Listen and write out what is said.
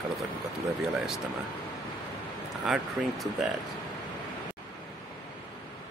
Katsotaan, kuka tulee vielä estämään. I drink to that.